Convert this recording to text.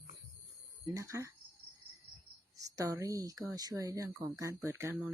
นะคะ Story ก็ช่วยเรื่องของการเปิดการมอง